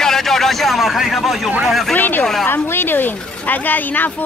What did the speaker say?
下来照张相吧，看一看暴雪湖照相非常漂亮。 I'm videoing. I got enough.